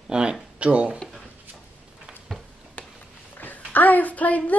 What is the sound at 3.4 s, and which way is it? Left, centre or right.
A child's voice, left.